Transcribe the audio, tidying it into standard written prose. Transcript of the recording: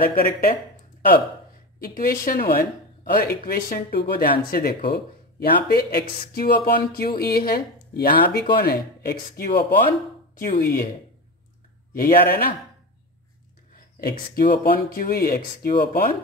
तक करेक्ट है। अब इक्वेशन 1 और इक्वेशन 2 को ध्यान से देखो, यहाँ पे XQ upon QE है, यहाँ भी कौन है, XQ upon QE है, यही आ रहा है ना, XQ upon QE, XQ upon।